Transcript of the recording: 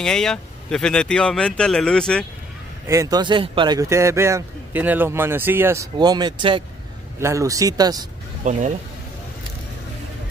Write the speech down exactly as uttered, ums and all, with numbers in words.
Ella definitivamente le luce. Entonces, para que ustedes vean, tiene los manecillas Wometech, las lucitas. Ponela.